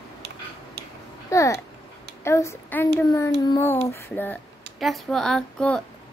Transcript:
Look, it was Enderman Morph, look. That's what I got.